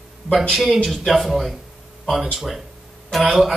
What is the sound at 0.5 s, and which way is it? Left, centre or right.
Speech, centre.